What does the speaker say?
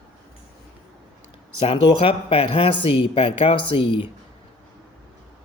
3 ตัวครับ 854 894